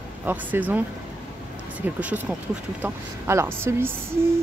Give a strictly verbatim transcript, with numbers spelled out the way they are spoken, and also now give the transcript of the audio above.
Hors saison, c'est quelque chose qu'on retrouve tout le temps. Alors celui-ci,